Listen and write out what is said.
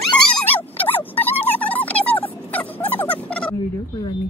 Video कोई बात नहीं।